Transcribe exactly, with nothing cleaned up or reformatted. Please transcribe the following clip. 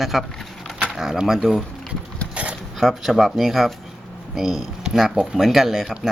นะครับ อ่าเรามาดู ครับฉบับนี้ครับ นี่หน้าปกเหมือนกันเลยครับ